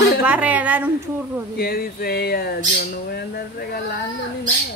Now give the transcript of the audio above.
Nos va a regalar un churro. ¿Qué dice ella? Yo no voy a andar regalando ni nada.